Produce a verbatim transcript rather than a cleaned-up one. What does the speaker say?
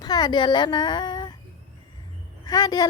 ห้าเดือนแล้วนะ ห้าเดือน.